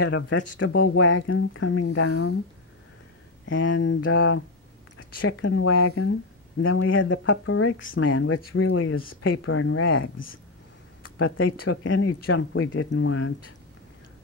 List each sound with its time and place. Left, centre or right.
0.0 s speech: left
3.4 s speech: left